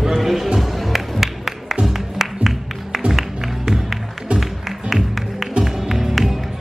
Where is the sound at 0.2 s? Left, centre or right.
Centre.